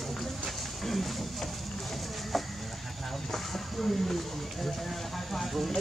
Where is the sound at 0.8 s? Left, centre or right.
Centre.